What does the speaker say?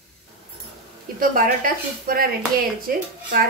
இப்போ பரோட்டா சூப்பராக ரெடி ஆயிடுச்சு.